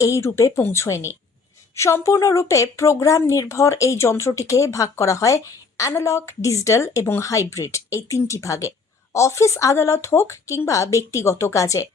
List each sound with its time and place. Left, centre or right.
0.0 s speech: left